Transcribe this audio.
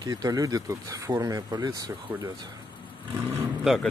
Какие-то люди тут в форме полиции ходят. Так, а